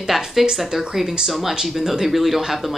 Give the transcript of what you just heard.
That fix that they're craving so much, even though they really don't have the money.